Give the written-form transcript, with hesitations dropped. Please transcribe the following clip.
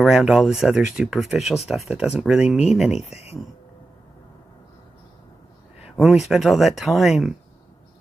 Around all this other superficial stuff that doesn't really mean anything. When we spent all that time